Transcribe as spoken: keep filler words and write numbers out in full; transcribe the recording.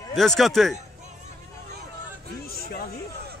Deu escanteio. Vixe, ali.